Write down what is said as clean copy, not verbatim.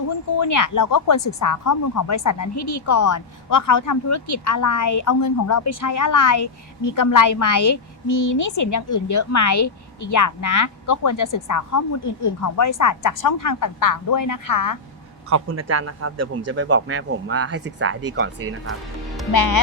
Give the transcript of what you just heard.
หุ้นกู้เนี่ยเราก็ควรศึกษาข้อมูลของบริษัทนั้นให้ดีก่อน ว่าเขาทำธุรกิจอะไร เอาเงินของเราไปใช้อะไร มีกำไรไหม มีหนี้สินอย่างอื่นเยอะไหม อีกอย่างนะ ก็ควรจะศึกษาข้อมูลอื่น ๆ ของบริษัทจากช่องทางต่างๆ ด้วยนะคะ ขอบคุณอาจารย์นะครับ เดี๋ยวผมจะไปบอกแม่ผมว่าให้ศึกษาให้ดีก่อนซื้อนะครับ แหม